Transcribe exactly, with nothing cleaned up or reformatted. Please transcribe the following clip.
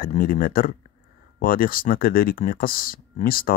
مليمتر، وغادي خصنا كذلك مقص، مسطرة.